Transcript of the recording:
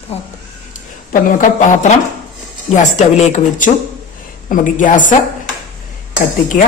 അപ്പം നമുക്ക് പാത്രം ഗ്യാസ് സ്റ്റവിലേക്ക് വെച്ചു. നമുക്ക് ഗ്യാസ് കത്തിക്കുക.